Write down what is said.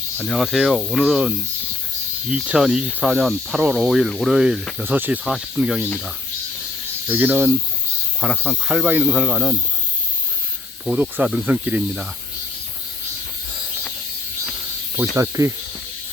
안녕하세요. 오늘은 2024년 8월 5일 월요일 6시 40분경입니다. 여기는 관악산 칼바위 능선을 가는 보덕사 능선길입니다. 보시다시피